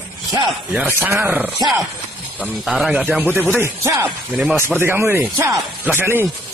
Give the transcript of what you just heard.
Siap. Biar sangar. Siap. Tentara nggak ada yang putih-putih. Siap. Minimal seperti kamu ini. Siap. Jelas nggak nih?